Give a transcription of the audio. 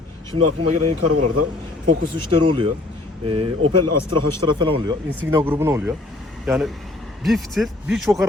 Şimdi aklıma gelen ilk arabalarda Focus 3'leri oluyor. Opel Astra H'lara falan oluyor. Insignia grubuna oluyor. Yani bir fitil birçok